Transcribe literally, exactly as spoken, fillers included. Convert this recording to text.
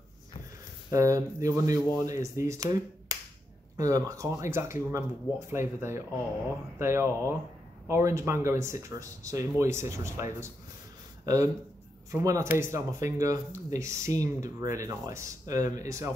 Um, the other new one is these two. Um, I can't exactly remember what flavour they are. They are orange, mango and citrus, so your more citrus flavours. Um, from when I tasted it on my finger, they seemed really nice. Um, it's